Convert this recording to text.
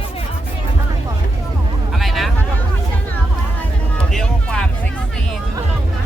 อะไรนะ เรียกว่าความเซ็กซี่